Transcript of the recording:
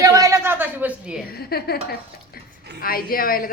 जेवायला जात अशी बसली. आई जेवायला.